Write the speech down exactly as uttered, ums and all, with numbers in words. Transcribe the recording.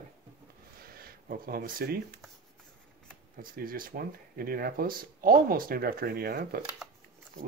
Oklahoma City. That's the easiest one. Indianapolis, almost named after Indiana, but a